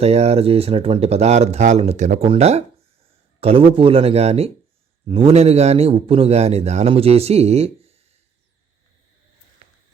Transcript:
తయారు చేసినటువంటి పదార్థాలను తినకుండా కలువ పూలను కానీ నూనెను కానీ ఉప్పును కానీ దానము చేసి.